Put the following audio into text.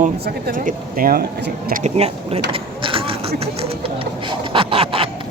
Sakit talaga. Sakit. Tingnan, sakit nga. Ulit.